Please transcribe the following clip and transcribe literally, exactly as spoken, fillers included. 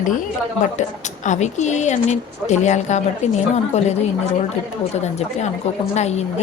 But అవికి అన్నీ తెలియాలి కాబట్టి నేను అనుకోలేదు ఇన్ని రోజులు ట్రిప్ పోతుందని చెప్పి, అనుకోకుండా అయ్యింది.